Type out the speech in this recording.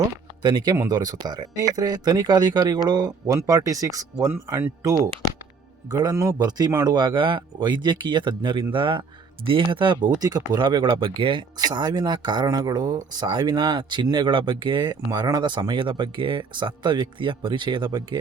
ತನಿಖೆ ಮುಂದುವರಿಸುತ್ತಾರೆ. ಸ್ನೇಹಿತರೆ, ತನಿಖಾಧಿಕಾರಿಗಳು 146(1) and 2 ಗಳನ್ನು ಭರ್ತಿ ಮಾಡುವಾಗ ವೈದ್ಯಕೀಯ ತಜ್ಞರಿಂದ ದೇಹದ ಭೌತಿಕ ಪುರಾವೆಗಳ ಬಗ್ಗೆ, ಸಾವಿನ ಕಾರಣಗಳು, ಸಾವಿನ ಚಿಹ್ನೆಗಳ ಬಗ್ಗೆ, ಮರಣದ ಸಮಯದ ಬಗ್ಗೆ, ಸತ್ತ ವ್ಯಕ್ತಿಯ ಪರಿಚಯದ ಬಗ್ಗೆ.